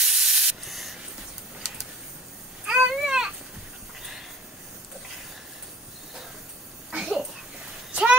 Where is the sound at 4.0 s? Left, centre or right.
Centre.